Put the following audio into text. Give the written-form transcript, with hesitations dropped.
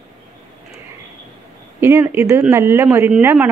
ഇനി ഇത് നല്ല മൊരിഞ്ഞ മണം.